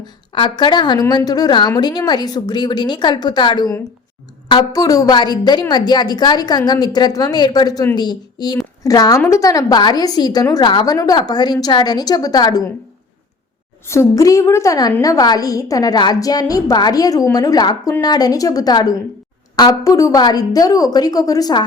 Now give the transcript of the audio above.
అక్కడ హనుమంతుడు రాముడిని మరియు సుగ్రీవుడిని కలుపుతాడు. అప్పుడు వారిద్దరి మధ్య అధికారికంగా మిత్రత్వం ఏర్పడుతుంది. ఈ రాముడు తన భార్య సీతను రావణుడు అపహరించాడని చెబుతాడు. సుగ్రీవుడు తన అన్న వాలి తన రాజ్యాన్ని, భార్య రూమను లాక్కున్నాడని చెబుతాడు. అప్పుడు వారిద్దరూ ఒకరికొకరు.